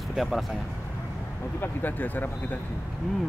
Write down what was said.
Seperti apa rasanya? Itu pagi tadi, acara pagi tadi.